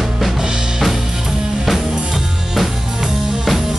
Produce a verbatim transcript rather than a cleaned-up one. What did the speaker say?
(no speech)